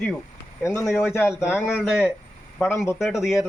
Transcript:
എന്തെന്ന് ചോദിച്ചാൽ താങ്കളുടെ പടം പുത്തേട്ട് തിയേറ്റർ.